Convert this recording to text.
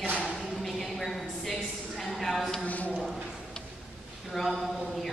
We can make anywhere from 6,000 to 10,000 or more throughout the whole year.